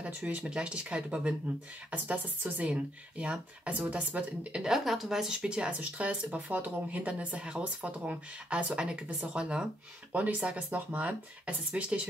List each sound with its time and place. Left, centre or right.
0.0 s speech: right
4.6 s speech: centre
10.1 s speech: right